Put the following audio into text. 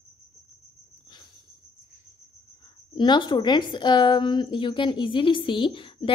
Now students, you can easily see that.